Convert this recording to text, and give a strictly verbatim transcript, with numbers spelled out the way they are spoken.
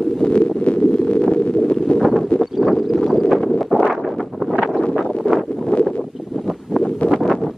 (no speech)